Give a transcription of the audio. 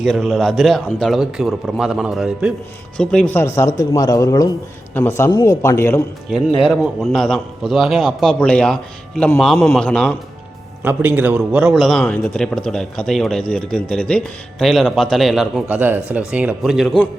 ரசிகர்கள் அதிர அந்த அளவுக்கு ஒரு பிரமாதமான ஒரு அறிவிப்பு. சுப்ரீம் ஸ்டார் சரத்குமார் அவர்களும் நம்ம சண்முக பாண்டியனும் என் நேரமும் ஒன்றா தான். பொதுவாக அப்பா பிள்ளையா இல்லை மாம மகனா அப்படிங்கிற ஒரு உறவில் தான் இந்த திரைப்படத்தோட கதையோட இது இருக்குதுன்னு தெரியுது. ட்ரெய்லரை பார்த்தாலே எல்லாருக்கும் கதை சில விஷயங்களை புரிஞ்சிருக்கும்.